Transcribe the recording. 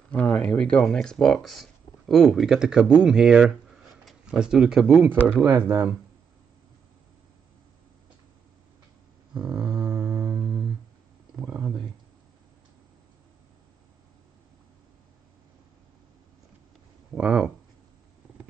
Alright, here we go. Next box. Ooh, we got the Kaboom here. Let's do the Kaboom first. Who has them? Where are they? Wow.